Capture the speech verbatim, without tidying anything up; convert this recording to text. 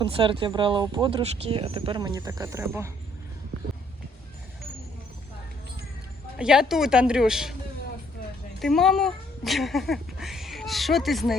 Концерт я брала у подружки, а тепер мені така треба. Я тут, Андрюш. Ти маму? Що ти знайшов?